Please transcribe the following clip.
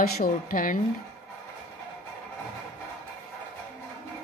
Shortened.